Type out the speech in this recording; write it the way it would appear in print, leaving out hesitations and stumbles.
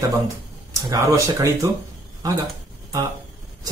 ಬಂತು. ಆಗ 6 ವರ್ಷ ಕಳೀತು. ಆಗ ಆ.